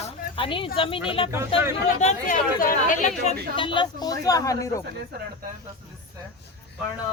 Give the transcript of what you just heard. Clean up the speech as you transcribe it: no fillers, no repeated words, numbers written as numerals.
आणि जमिनीला फक्त विरोधच आहे आमचा, हे लक्षात त्यांना पोहोचवा हा निरोप. सगळेच रडतायत असं दिसतंय पण.